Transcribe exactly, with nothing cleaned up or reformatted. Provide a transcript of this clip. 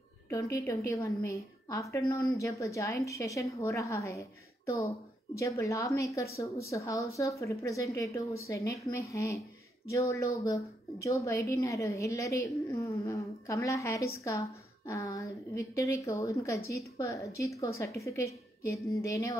Twenty twenty one में afternoon जब joint session हो रहा है, तो जब लॉ मेकर्स उस house of representative senate में हैं, जो लोग जो बाइडेन और हिलरी कमला हैरिस का विक्ट्री को, उनका जीत पर जीत को सर्टिफिकेट देने।